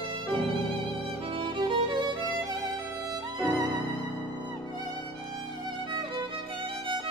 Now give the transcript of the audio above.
(no speech)